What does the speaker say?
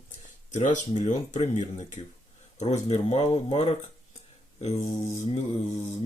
Тираж 1 000 000 примірників. Розмір марок в